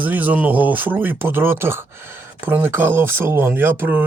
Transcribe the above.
Зрізаного гофру і по дротах проникало в салон. Я